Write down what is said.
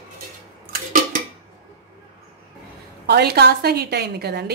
Oil కాస్త heat అయింది కదండి.